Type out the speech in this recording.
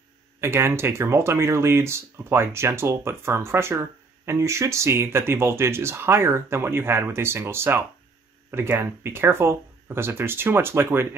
Again, take your multimeter leads, apply gentle but firm pressure, and you should see that the voltage is higher than what you had with a single cell. But again, be careful, because if there's too much liquid